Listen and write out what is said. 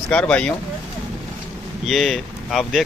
नमस्कार भाइयों, ये आप देख।